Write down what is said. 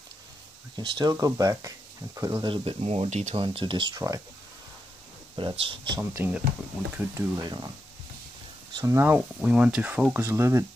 We can still go back and put a little bit more detail into this stripe, but that's something that we could do later on. So now we want to focus a little bit.